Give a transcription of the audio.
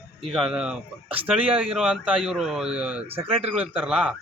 ಈಗ ಸ್ಥಳೀಯ ಇರುವಂಥ ಇವರು ಸೆಕ್ರೆಟ್ರಿಗಳು ಇರ್ತಾರಲ್ಲ.